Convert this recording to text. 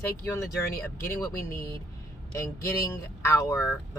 Take you on the journey of getting what we need and getting the